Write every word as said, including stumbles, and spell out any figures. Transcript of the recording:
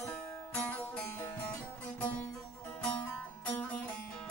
(no speech)